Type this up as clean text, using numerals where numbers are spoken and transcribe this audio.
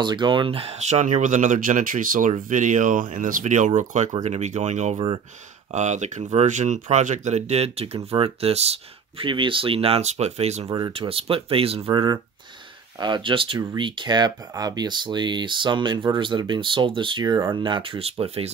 How's it going? Sean here with another Genitree Solar video. In this video, real quick, we're going to be going over the conversion project that I did to convert this previously non-split phase inverter to a split phase inverter. Just to recap, obviously, some inverters that have been sold this year are not true split phase